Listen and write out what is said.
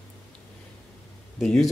The use